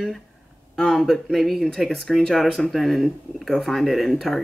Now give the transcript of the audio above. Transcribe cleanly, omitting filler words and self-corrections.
But maybe you can take a screenshot or something and go find it in Target.